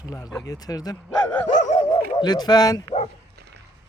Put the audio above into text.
Bunları da getirdim. Lütfen.